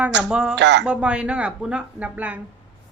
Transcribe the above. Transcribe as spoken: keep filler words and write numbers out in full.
ก็บ่ จ้า บ่บ่อยเนาะค่ะปู่เนาะดับล่าง